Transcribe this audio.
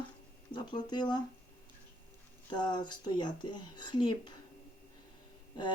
Заплатила. Так, стояти. Хліб.